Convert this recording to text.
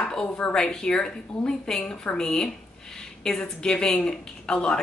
Over right here. The only thing for me is it's giving a lot of